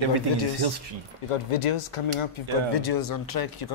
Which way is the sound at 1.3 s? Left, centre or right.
Left.